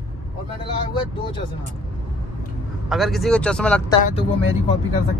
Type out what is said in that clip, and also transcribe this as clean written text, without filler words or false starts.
और मैंने लगाया हुआ है 2 चश्मा। अगर किसी को चश्मा लगता है तो वो मेरी कॉपी कर सकता।